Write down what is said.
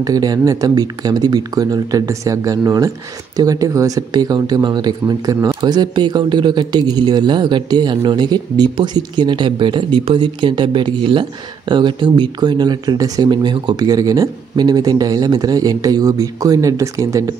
එකට යන්න නැත්නම් කැමති Bitcoin wallet address එකක් ගන්න ඕන. ඉතින් ඔය කට්ටිය Faucet Pay account එක මම රෙකමන්ඩ් කරනවා. Faucet Pay account එකට ඔය කට්ටිය ගිහිල්ලා ඉවරලා ඔය කට්ටිය යන්න ඕන එකේ deposit කියන ටැබ් එකට. Deposit කියන ටැබ් එකට ගිහිල්ලා ඔය කට්ටිය Bitcoin wallet address එක මෙන්න මෙහෙම කොපි කරගෙන මෙන්න මෙතෙන්ට ඇවිල්ලා මෙතන enter your Bitcoin address කියන තැනට.